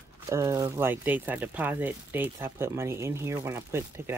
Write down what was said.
of like dates I deposit, dates I put money in here when I took it